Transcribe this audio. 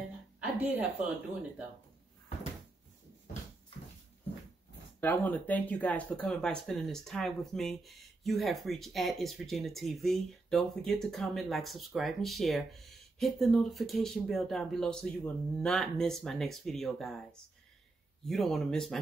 I did have fun doing it though. But I want to thank you guys for coming by, spending this time with me. You have reached at It's Regina TV. Don't forget to comment, like, subscribe, and share. Hit the notification bell down below so you will not miss my next video, guys. You don't want to miss my